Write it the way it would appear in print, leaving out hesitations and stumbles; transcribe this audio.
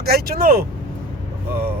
Kahit chulo. Oh.